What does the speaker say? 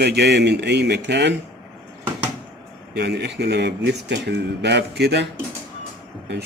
جاية من أي مكان. يعني إحنا لما بنفتح الباب كده.